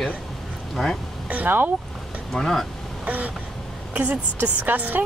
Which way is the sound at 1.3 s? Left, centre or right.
Right.